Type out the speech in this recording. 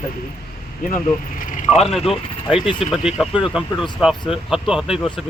ಇದ್ದೀವಿ. ಇನ್ನೊಂದು ಆರನೇದು, IT ಸಿಬ್ಬಂದಿ, ಕಂಪ್ಯೂಟರ್ ಸ್ಟಾಫ್ಸ್ 10-15 ವರ್ಷದ.